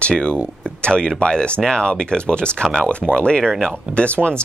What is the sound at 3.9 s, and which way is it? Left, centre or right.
Speech, left.